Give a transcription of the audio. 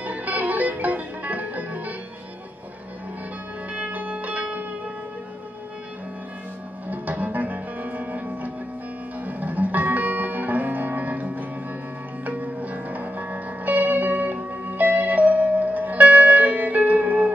(no speech)